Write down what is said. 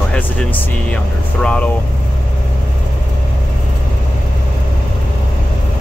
Hesitancy under throttle.